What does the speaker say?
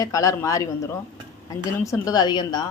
Colour மாறி வந்துடும். 5 நிமிஷன்றது அதிகம்தான்.